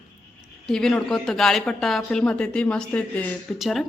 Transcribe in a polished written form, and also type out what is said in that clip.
TV ನೋಡ್ಕೋತ ಗಾಳಿಪಟ film ಹತ್ತೈತಿ, ಮಸ್ತ್ ಐತಿ ಪಿಕ್ಚರ್.